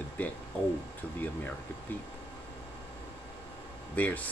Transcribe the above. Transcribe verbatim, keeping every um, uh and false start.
Debt owed to the American people. They're